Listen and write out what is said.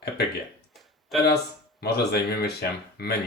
EPG. Teraz może zajmiemy się menu.